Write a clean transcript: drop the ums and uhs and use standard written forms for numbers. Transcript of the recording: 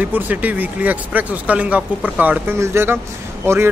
Udaipur city weekly express, उसका link आपको ऊपर कार्ड पे मिल जाएगा। और ये